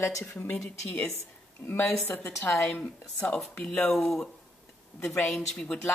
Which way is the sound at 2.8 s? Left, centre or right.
Left.